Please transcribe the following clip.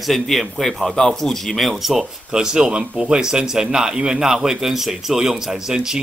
正电会跑到负极没有错，可是我们不会生成钠，因为钠会跟水作用产生氢。